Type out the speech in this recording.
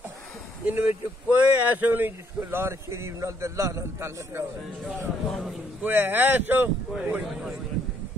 इन विच कोई ऐसो नहीं जिसको लार शरीफ नाल ते अल्लाह नाल ताल्लुक ना होवे। कोई ऐसो कोई।